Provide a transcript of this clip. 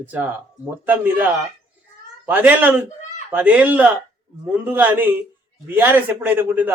మొత్తం మీద 10 ఏళ్ల ముందు కానీ బీఆర్ఎస్ ఎప్పుడైతే పుట్టిందో.